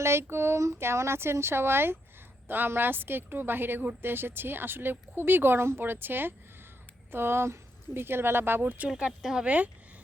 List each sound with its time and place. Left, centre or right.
0.0 s speech: right
0.8 s speech: right
9.4 s speech: right